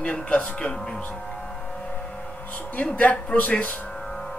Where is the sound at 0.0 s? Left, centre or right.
Left.